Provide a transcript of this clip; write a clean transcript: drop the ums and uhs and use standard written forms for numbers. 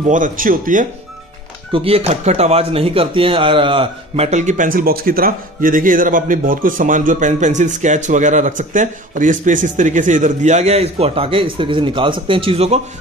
बहुत अच्छी होती है क्योंकि ये खटखट आवाज नहीं करती है मेटल की पेंसिल बॉक्स की तरह। ये देखिए इधर आप अपनी बहुत कुछ सामान जो pen pencil sketch वगैरह रख सकते हैं और ये स्पेस इस तरीके से इधर दिया गया है, इसको हटा के इस तरीके से निकाल सकते हैं चीजों को।